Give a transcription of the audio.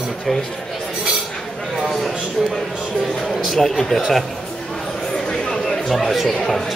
Let me taste. Slightly bitter. Not my sort of pint.